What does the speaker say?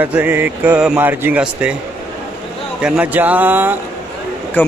एक मार्जिंग असते. त्यांना ज्या.